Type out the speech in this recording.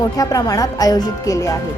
मोठ्या प्रमाणात आयोजित केले आहे.